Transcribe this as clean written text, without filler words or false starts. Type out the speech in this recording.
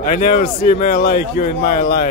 I never see a man like you in my life.